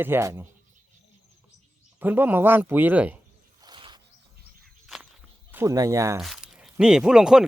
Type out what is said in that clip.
แท้นี่ เพิ่นบ่มาหว่านปุ๋ยเลย พุ้นน่ะหญ้า นี่ผู้ลางคน